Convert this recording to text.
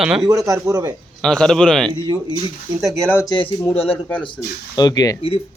ఇది కూడా కర్పూరమే. కర్పూరమే. ఇది ఇంత గెల వచ్చేసి 300 రూపాయలు వస్తుంది. ఓకే. ఇది.